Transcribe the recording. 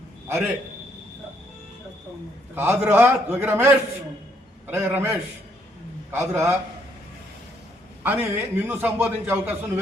అరే కాదురా జోగి రమేష్, అరే రమేష్ కాదురా అని నిన్ను సంబోధించే అవకాశం నువ్వే.